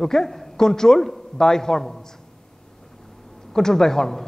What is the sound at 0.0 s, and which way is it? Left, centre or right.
A man's voice, centre.